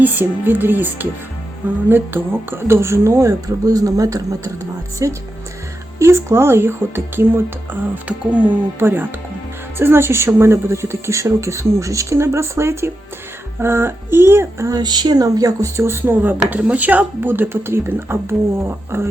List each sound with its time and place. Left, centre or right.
0.0 s a woman's voice: right
8.0 s speech: right
8.8 s a woman's voice: right
14.8 s a woman's voice: right